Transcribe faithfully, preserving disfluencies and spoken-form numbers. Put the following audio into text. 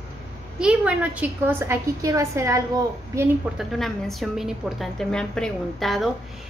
Y bueno, chicos, aquí quiero hacer algo bien importante, una mención bien importante. Me han preguntado.